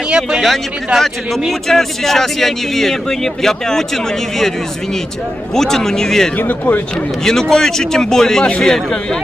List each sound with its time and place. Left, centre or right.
0.1 s speech: centre
0.9 s speech: centre
5.5 s speech: centre
6.5 s speech: left
7.3 s speech: centre